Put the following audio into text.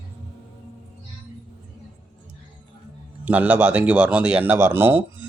நல்லா வதங்கி வரணும், அந்த எண்ணெய் வரணும்.